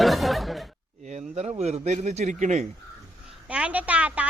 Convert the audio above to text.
എന്താ വെറുതെ ഇരുന്ന് ചിരിക്കണേ? ഞാൻ എന്റെ താത്ത.